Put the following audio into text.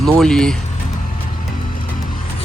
Магнолії.